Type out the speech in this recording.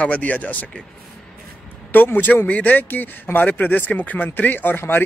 दिया जा सके। तो मुझे उम्मीद है कि हमारे प्रदेश के मुख्यमंत्री और हमारी